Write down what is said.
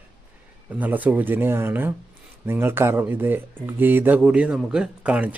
എന്നുള്ള സൂചനയാണ്. നിങ്ങൾ ഇത് ഗീത കൂടി നമുക്ക് കാണിച്ചു.